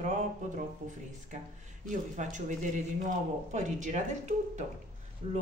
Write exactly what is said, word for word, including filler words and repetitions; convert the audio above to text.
Troppo troppo fresca. Io vi faccio vedere di nuovo, poi rigirate il tutto, lo